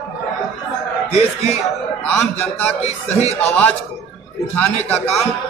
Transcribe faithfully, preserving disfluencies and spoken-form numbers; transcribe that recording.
देश की आम जनता की सही आवाज को उठाने का काम।